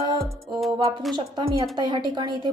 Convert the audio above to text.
वापरू शकता. मी आत्ता ह्या ठिकाणी इथे.